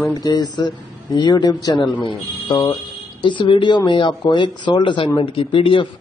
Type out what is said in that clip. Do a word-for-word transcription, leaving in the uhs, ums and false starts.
के इस YouTube channel में। तो इस वीडियो में आपको एक सोल्ड असाइनमेंट की P D F.